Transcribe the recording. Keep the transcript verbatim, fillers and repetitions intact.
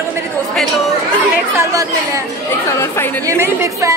मेरी दोस्त। हेलो, हम एक साल बाद मिले हैं। एक साल बाद फाइनली। ये मेरी बिग फैन।